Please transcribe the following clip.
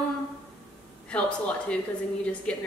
Helps a lot too, because then you just get in